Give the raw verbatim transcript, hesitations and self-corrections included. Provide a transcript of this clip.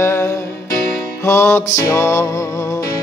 Onksyon.